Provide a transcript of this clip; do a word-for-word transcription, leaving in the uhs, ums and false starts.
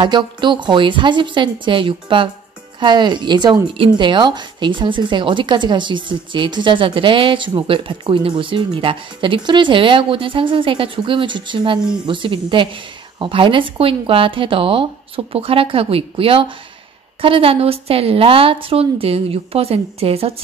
가격도 거의 사십 센트에 육박할 예정인데요. 이 상승세가 어디까지 갈 수 있을지 투자자들의 주목을 받고 있는 모습입니다. 자, 리플을 제외하고는 상승세가 조금은 주춤한 모습인데 어, 바이낸스 코인과 테더 소폭 하락하고 있고요. 카르다노, 스텔라, 트론 등 육 퍼센트에서